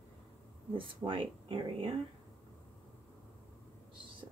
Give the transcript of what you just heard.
This white area. So.